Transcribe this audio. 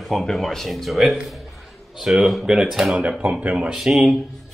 Pumping machine to it. So I'm going to turn on the pumping machine.